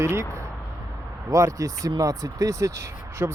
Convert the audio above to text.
Рік, вартість 17 тисяч. Щоб